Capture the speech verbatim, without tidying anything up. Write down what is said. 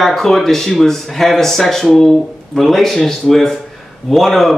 Got caught that she was having sexual relations with one of